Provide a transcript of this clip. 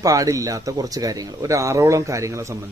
പാടില്ലാത്ത കുറച്ച് കാര്യങ്ങൾ, ഒരു ആറോളം കാര്യങ്ങളെ സംബന്ധിച്ച്.